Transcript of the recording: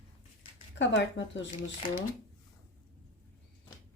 Kabartma tozumuzu.